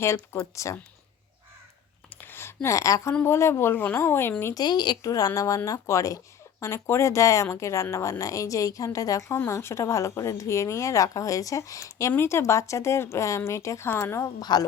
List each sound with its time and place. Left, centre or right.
0.3 s a woman's voice: left
2.2 s a sound: left
2.6 s a woman's voice: left
4.5 s a woman's voice: left
5.1 s a woman's voice: left
9.5 s a woman's voice: left
12.1 s a woman's voice: left
14.3 s a woman's voice: left